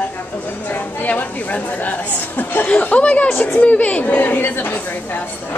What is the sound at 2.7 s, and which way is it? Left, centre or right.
Speech, left.